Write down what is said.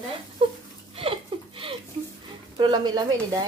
Pero lami-lami ni Day.